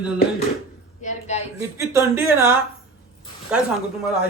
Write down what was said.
यार गाईज. इतकी थंडी आहे ना, काय सांगू तुम्हाला.